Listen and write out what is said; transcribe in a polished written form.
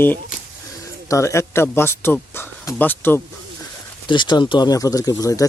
তার একটা বাস্তব বাস্তব দৃষ্টান্ত আমি আপনাদেরকে বোঝাই।